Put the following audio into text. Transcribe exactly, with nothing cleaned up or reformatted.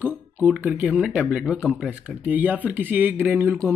को कोट करके हमने टैबलेट में कंप्रेस कर दिया, या फिर किसी एक ग्रेन्यूल को।